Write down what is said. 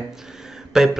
Pe.